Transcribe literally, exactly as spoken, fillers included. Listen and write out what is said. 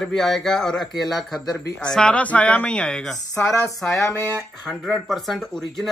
भी आएगा और अकेला खद्दर भी आएगा। सारा साया में ही आएगा। सारा साया में, hundred percent original.